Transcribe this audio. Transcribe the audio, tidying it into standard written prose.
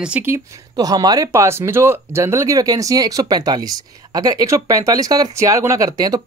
की, तो हमारे पास में जो जनरल की वैकेंसी है 145, अगर 145 का अगर 4 गुना करते हैं तो।